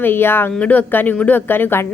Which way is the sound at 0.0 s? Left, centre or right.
Left.